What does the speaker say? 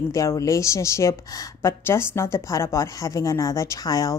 Their relationship, but just not the part about having another child.